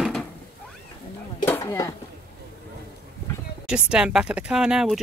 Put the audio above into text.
Nice. Yeah. Just back at the car now. We'll